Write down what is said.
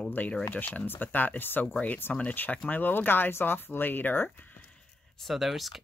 Later editions, but that is so great. So I'm going to check my little guys off later. So those